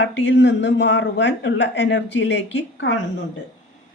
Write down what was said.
പാർട്ടിയിൽ നിന്ന് മാറുവാൻ ഉള്ള എനർജിയിലേക്ക് കാണുന്നുണ്ട്.